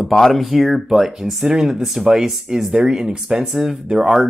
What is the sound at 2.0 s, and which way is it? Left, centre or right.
Speech, centre.